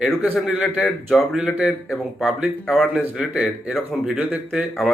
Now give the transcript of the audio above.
Education related, job related এবং public awareness related এরকম video দেখতে আমার